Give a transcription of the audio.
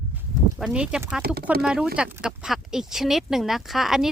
วันนี้จะพาทุกคนมารู้จักกับผักอีกชนิดหนึ่งนะคะ อันนี้